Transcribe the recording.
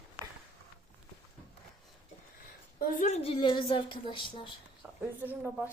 Özür dileriz arkadaşlar. Özrüne baş.